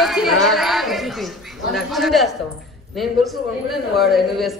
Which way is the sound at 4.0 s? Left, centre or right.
Centre.